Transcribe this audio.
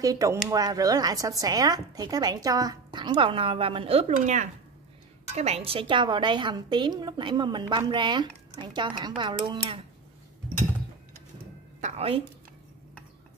Khi trụng và rửa lại sạch sẽ thì các bạn cho thẳng vào nồi và mình ướp luôn nha. Các bạn sẽ cho vào đây hành tím lúc nãy mà mình băm ra, bạn cho thẳng vào luôn nha. Tỏi.